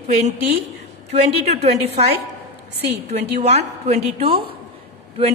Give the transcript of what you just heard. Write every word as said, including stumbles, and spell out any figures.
twenty, twenty to twenty-five, C twenty-one, twenty-two,